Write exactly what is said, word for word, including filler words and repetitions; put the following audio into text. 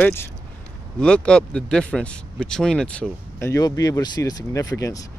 Look up the difference between the two, and you'll be able to see the significance.